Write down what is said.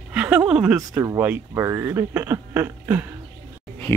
Hello, Mr. White Bird. He